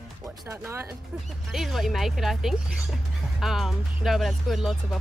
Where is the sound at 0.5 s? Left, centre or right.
Centre.